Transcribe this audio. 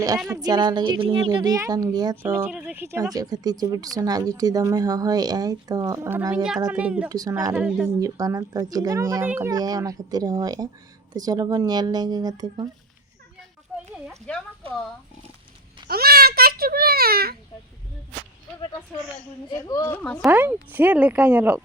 ᱠᱷᱮᱛ ᱪᱟᱞᱟᱣ ᱞᱟᱹᱜᱤᱫ ᱫᱚᱞᱤᱧ ᱨᱮᱰᱤ ᱠᱟᱱ ᱜᱮᱭᱟ᱾ ᱛᱚ ᱪᱮᱫ ᱠᱷᱟᱹᱛᱤᱨ ᱪᱚ ᱵᱤᱴᱤ ᱥᱳᱱᱟ ᱡᱤᱴᱷᱤ ᱫᱚᱢᱮ ᱦᱚᱦᱚᱭᱮᱫᱼᱟᱭ, ᱛᱚ ᱚᱱᱟᱜᱮ ᱛᱟᱲᱟᱛᱟᱲᱤ ᱵᱤᱴᱤ ᱥᱳᱱᱟ ᱟᱨ ᱤᱧ ᱞᱤᱧ ᱦᱤᱡᱩᱜ ᱠᱟᱱᱟ᱾ ᱛᱚ ᱪᱮᱞᱮ ᱧᱮᱧᱟᱢ ᱠᱟᱫᱮᱭᱟᱭ, ᱚᱱᱟ ᱠᱷᱟᱹᱛᱤᱨ ᱦᱚᱦᱚᱭᱮᱫᱼᱟᱭ᱾ ᱛᱚ ᱪᱚᱞᱚ ᱵᱚᱱ ᱧᱮᱞ ᱞᱮᱜᱮ ᱜᱟᱛᱮ ᱠᱚ᱾ ᱡᱚᱢᱟᱠᱚ᱾ ᱳᱢᱟ, ᱠᱟᱪ ᱴᱩᱠᱨᱟᱹ ᱱᱟ᱾ ᱪᱮᱫ ᱞᱮᱠᱟ ᱧᱮᱞᱚᱜ᱾